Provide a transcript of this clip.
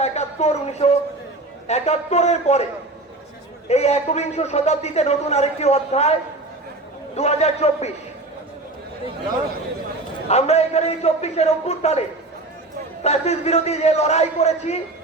1971-এর পরে এই একবিংশ শতাব্দীতে নতুন আরেকটি অধ্যায় 2024। আমরা এখানে এই 24-এর অভ্যুত্থানে ফ্যাসিস্ট বিরোধী যে লড়াই করেছি,